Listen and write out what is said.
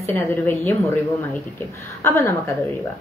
അതൊരു വലിയ മുറിവുമായിരിക്കും. അപ്പൊ നമുക്കത് ഒഴിവാക്കാം.